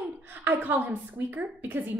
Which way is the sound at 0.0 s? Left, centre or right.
Right.